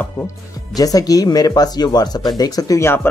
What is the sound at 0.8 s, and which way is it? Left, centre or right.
Speech, left.